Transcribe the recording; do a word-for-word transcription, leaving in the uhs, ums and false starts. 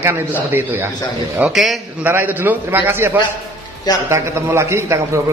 Kan itu seperti itu ya. Bisa. Oke, sementara itu dulu. Terima kasih ya, Bos. Siap. Kita ketemu lagi, kita ngobrol-ngobrol.